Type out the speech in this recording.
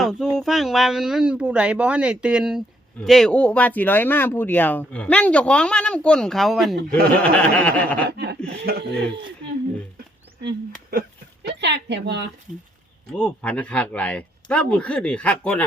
สู่ฟังว่ามันผู้ใดบ่ทันได้ตื่น เจ้อุว่าสิลอยมาผู้เดียว แม่นเจ้าของมานำก้นเขาวันนี้ คือคักแท้บ่ โอ้ ฝันคักหลาย แต่มื้อคืนนี่คักกว่านั้